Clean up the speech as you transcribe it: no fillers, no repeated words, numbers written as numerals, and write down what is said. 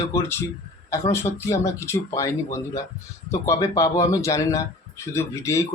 করছি, এখনও সত্যি আমরা কিছু পাইনি বন্ধুরা। তো কবে পাবো আমি জানি না, শুধু ভিডিওই।